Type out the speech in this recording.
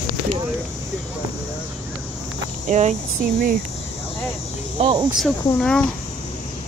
Yeah, you can see me. Oh, it looks so cool now.